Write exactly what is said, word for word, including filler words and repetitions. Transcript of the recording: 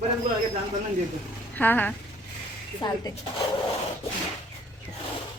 बरेच गुलाल घेतला आमचा नंदी. हां हां चालते.